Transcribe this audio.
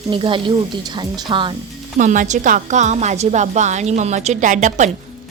निघाली होती छान छान. मम्माचे काका, माझे बाबा आणि मम्माचे डॅडा पण.